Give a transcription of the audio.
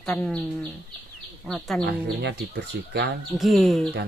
Ngoten. Akhirnya dibersihkan. Nggih. Dan